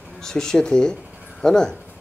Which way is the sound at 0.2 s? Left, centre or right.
Centre.